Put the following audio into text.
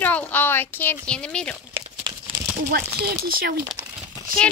All our candy in the middle. What candy shall we?